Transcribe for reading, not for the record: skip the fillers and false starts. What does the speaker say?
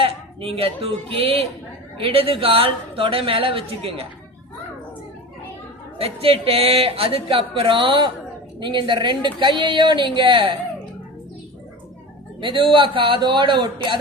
நீங்க தூக்கி இடது கால் தொடை மேல வச்சுக்குங்க. வச்சுட்டு அதுக்கப்புறம் நீங்க இந்த ரெண்டு கையையும் நீங்க மெதுவா காதோட ஒட்டி.